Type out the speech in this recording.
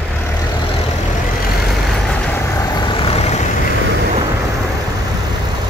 (no speech)